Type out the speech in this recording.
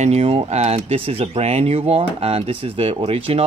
New, and this is a brand new one, and this is the original.